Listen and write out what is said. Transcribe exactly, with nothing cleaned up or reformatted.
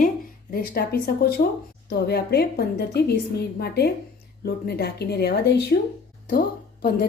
Rest આપી શકો છો. તો હવે આપણે પંદરથી વીસ મિનિટ માટે લોટને ઢાંકીને રહેવા દઈશું. તો પંદર.